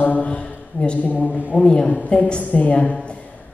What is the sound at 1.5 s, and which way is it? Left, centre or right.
A woman's voice, centre.